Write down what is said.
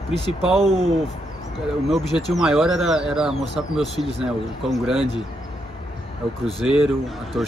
O meu objetivo maior era mostrar para meus filhos, né, o quão grande é o Cruzeiro, a torcida.